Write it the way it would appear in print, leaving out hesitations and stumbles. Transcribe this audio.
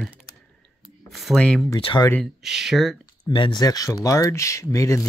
Flame retardant shirt, men's extra large, made in the